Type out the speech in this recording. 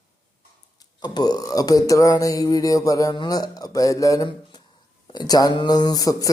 അപ്പോൾ ഇത്രയാണ് ഈ വീഡിയോ പറയാനുള്ളത്. അപ്പോൾ എല്ലാവരും ചാനലൊന്ന് സബ്സ്ക്രൈബ്.